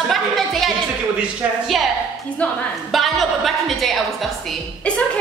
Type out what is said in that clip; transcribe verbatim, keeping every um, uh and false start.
Back in the day, I didn't. He took it with his chest. Yeah. He's not a man. But I know, but back in the day, I was dusty. It's okay.